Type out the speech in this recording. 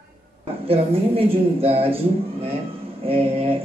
Pela minha mediunidade, né?